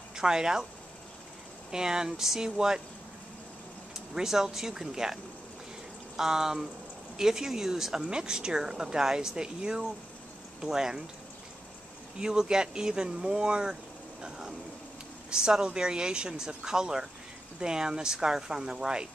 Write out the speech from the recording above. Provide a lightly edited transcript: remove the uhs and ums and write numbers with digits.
Try it out and see what results you can get. If you use a mixture of dyes that you blend, you will get even more subtle variations of color than the scarf on the right.